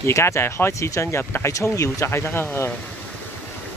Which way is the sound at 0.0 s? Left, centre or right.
Left.